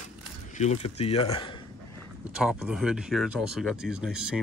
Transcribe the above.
If you look at the top of the hood here, it's also got these nice